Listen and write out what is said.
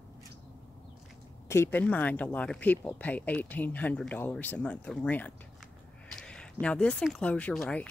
Keep in mind, a lot of people pay $1,800 a month of rent. Now this enclosure right